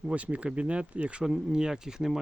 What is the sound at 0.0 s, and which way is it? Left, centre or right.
Speech, centre.